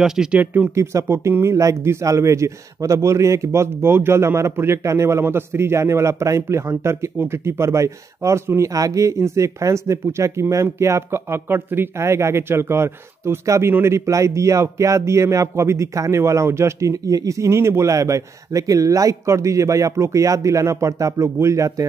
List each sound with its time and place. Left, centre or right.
0.0 s speech: centre
0.4 s speech: right
0.7 s a man's voice: right